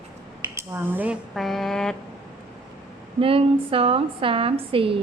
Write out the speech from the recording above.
วางเลข8 1 2 3 4